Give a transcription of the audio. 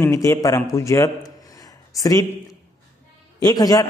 નિમિત્તે પરમ પૂજ્ય શ્રી 1000.